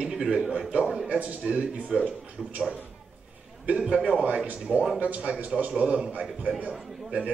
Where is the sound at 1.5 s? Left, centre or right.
Right.